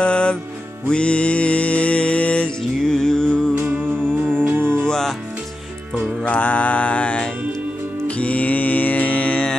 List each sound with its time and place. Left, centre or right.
0.0 s music: centre
4.4 s music: right
4.8 s music: centre
6.2 s mantra: left
8.1 s music: left